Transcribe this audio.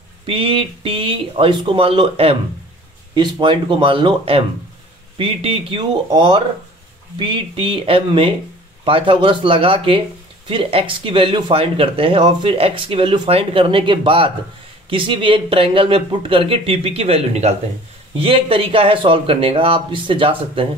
PT और इसको मान लो M, इस पॉइंट को मान लो M, PTQ और PTM में पाइथागोरस लगा के फिर x की वैल्यू फाइंड करते हैं और फिर x की वैल्यू फाइंड करने के बाद किसी भी एक ट्रायंगल में पुट करके TP की वैल्यू निकालते हैं। ये एक तरीका है सॉल्व करने का, आप इससे जा सकते हैं।